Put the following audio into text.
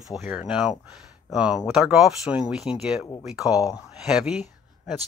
Here. Now, with our golf swing, we can get what we call heavy. That's